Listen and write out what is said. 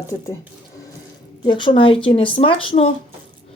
Якщо навіть і не смачно,